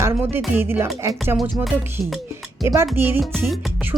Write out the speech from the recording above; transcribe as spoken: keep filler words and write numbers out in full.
তার মধ্যে দিয়ে দিলাম এক চামচ মতো ঘি। এবার দিয়ে দিচ্ছি।